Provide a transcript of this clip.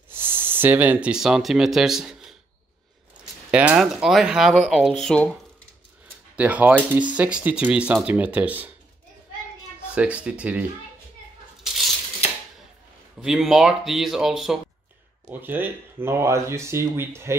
70 centimeters, and I have also the height is 63 centimeters. 63. We mark these also. Okay, now as you see, we